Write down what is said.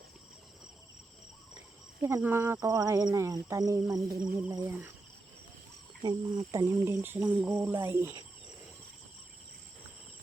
Yan mga kawayan na yan, taniman din nila yan. May mga tanim din silang gulay.